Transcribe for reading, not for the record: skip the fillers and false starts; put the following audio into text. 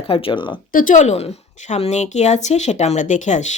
দেখার জন্য। তো চলুন সামনে কি আছে সেটা আমরা দেখে আসি।